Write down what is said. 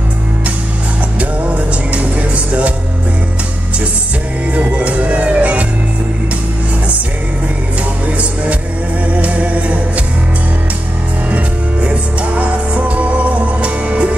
I know that you can stop me. Just say the word and I'm free. And save me from this mess. If I fall.